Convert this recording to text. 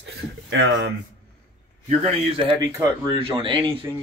If you're going to use a heavy cut rouge on anything